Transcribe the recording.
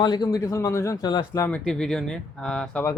আলাইকুম বিউটিফুল মানুষজন, চলে আসলাম একটি ভিডিও নিয়ে। সবার।